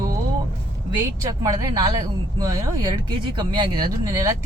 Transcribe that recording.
Weight check ಮಾಡಿದ್ರೆ 4 ಏನೋ 2 KG ಕಮ್ಮಿ ಆಗಿದೆ. ಅದು ನೆನ್ನೆಲ್ಲ.